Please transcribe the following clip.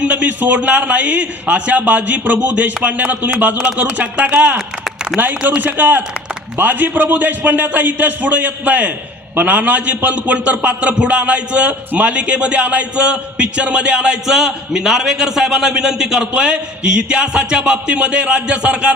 मी सोडणार नाही. अशा बाजी प्रभू देशपांड्यांना तुम्ही बाजूला करू शकता का? नाही करू शकत. बाजी प्रभू देशपांड्याचा इतिहास पुढे येत नाही, पण अनाजी पंत कोणतर पात्र पुढे आणायचं, मालिकेमध्ये आणायचं, पिक्चरमध्ये आणायचं. मी नार्वेकर साहेबांना विनंती करतोय की इतिहासाच्या बाबतीमध्ये राज्य सरकार.